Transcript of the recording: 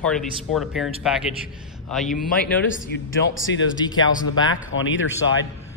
Part of the Sport Appearance package. You might notice you don't see those decals in the back on either side.